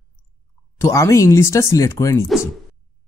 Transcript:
তো আমি ইংলিশটা সিলেক্ট করে নিচ্ছি।